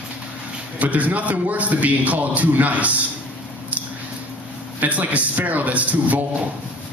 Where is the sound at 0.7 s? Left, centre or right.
Right.